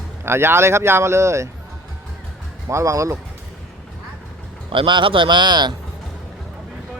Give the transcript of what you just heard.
ยาวเลยครับยาวมาเลย หมอระวังรถลูก ถอยมาครับถอยมา